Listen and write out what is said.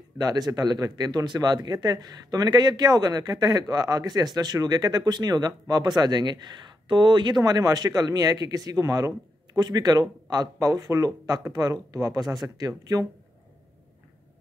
इदारे से ताल्लुक़ रखते हैं, तो उनसे बात कहते हैं, तो मैंने कहा यार क्या होगा ना, कहता है आगे से हंसना शुरू हो गया, कहता है कुछ नहीं होगा, वापस आ जाएंगे। तो ये तो हमारे माशरे का अलमिया है कि किसी को मारो, कुछ भी करो, आप पावरफुल हो, ताकतवर हो तो वापस आ सकते हो। क्यों?